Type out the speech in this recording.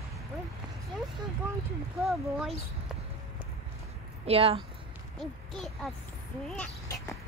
We're just going to Po' Boys. Yeah. And get a snack.